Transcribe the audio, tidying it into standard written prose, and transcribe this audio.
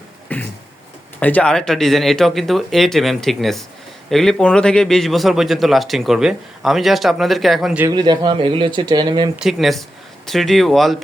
এই যে আরেকটা ডিজাইন, এটাও কিন্তু 8 mm থিকনেস। এগুলি 15 থেকে 20 বছর পর্যন্ত লাস্টিং করবে। আমি জাস্ট আপনাদেরকে এখন যেগুলি দেখালাম, এগুলি হচ্ছে 10 mm thickness 3D wall।